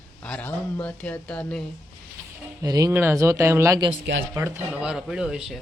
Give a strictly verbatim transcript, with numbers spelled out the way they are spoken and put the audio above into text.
આરામમાંથી હતા ને રીંગણા જોતા એમ લાગે છે કે આજ ભડથાનો વારો પડ્યો હશે.